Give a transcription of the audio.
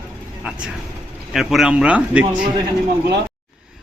আচ্ছা, এরপরে আমরা দেখছি। দেখেন এই মালগুলা।